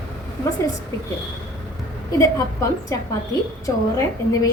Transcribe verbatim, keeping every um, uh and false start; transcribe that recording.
Muscles pickle. ഇത് അപ്പം, ചപ്പാത്തി, ചോറ് എന്നിവയിൽ.